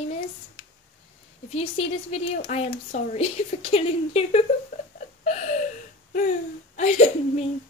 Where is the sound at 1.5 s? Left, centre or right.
Left.